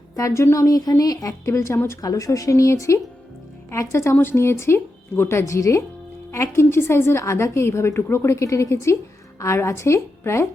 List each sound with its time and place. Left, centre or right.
0.2 s a woman's voice: left
2.0 s a woman's voice: left
6.6 s a woman's voice: left